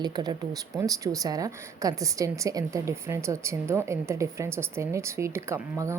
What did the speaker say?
ఇక్కడ 2 స్పూన్స్. చూసారా కన్సిస్టెన్సీ ఎంత డిఫరెన్స్ వచ్చిందో, ఎంత డిఫరెన్స్ వస్తేనే స్వీట్ కమ్మగా.